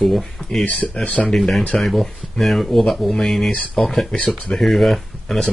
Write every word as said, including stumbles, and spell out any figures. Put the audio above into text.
For is a sanding down table. Now all that will mean is I'll connect this up to the Hoover, and as I'm